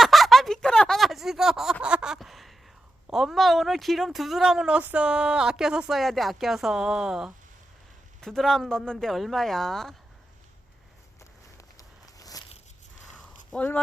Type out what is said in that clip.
미끄러워가지고. 엄마 오늘 기름 두 드럼 넣었어. 아껴서 써야 돼, 아껴서. 두 드럼 넣었는데 얼마야? 얼마?